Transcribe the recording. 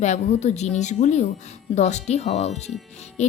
ব্যবহৃত জিনিসগুলিও 10টি হওয়া উচিত।